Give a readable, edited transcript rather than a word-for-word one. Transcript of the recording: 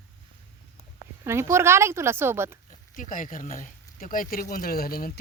आणि पोरगा आला की तुला सोबत? ते काय करणार आहे? ते काहीतरी गोंधळ घालेन.